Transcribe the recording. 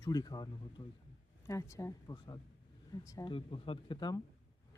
খিচুড়ি খাওয়ানো হতো ওইখানে। আচ্ছা। প্রসাদ। আচ্ছা। তো ওই প্রসাদ খেতাম।